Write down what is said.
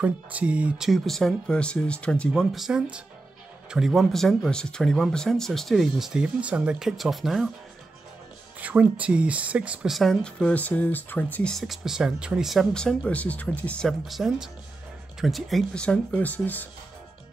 22% versus 21%, 21% versus 21%, so still even Stevens, and they kicked off now. 26% versus 26%, 27% versus 27%, 28% versus